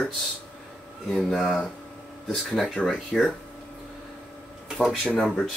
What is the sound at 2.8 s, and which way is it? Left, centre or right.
Speech, left.